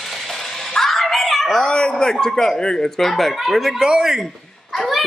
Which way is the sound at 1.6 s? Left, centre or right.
Centre.